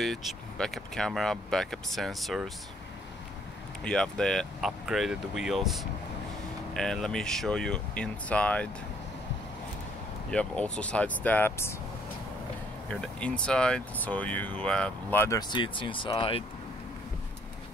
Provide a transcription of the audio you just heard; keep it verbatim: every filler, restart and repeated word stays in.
Backup camera, backup sensors. You have the upgraded wheels, and let me show you inside. You have also side steps here, the inside, so you have leather seats inside.